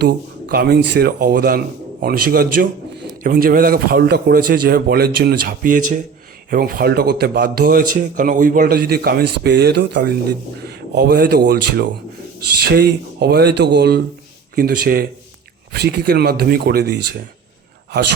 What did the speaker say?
কামিংসের অবদান অনস্বীকার্য এবং যেভাবে তাকে ফাউলটা করেছে, যেভাবে বলের জন্য ঝাঁপিয়েছে এবং ফাউলটা করতে বাধ্য হয়েছে, কারণ ওই বলটা যদি কামিংস পেয়ে যেত তাহলে অবধারিত গোল ছিল। সেই অবধারিত গোল কিন্তু সে ফ্রি কিকের মাধ্যমেই করে দিয়েছে। আর।